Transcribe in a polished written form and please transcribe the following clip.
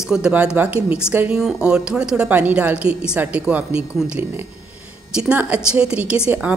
इसको दबा दबा के मिक्स कर रही हूँ और थोड़ा थोड़ा पानी डाल के इस आटे को आपने गूंद लेना है। जितना अच्छे तरीके से आप